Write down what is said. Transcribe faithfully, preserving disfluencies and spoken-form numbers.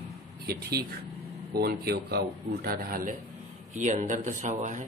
ये ठीक कॉनकेव का उल्टा ढाल है, ये अंदर धंसा हुआ है।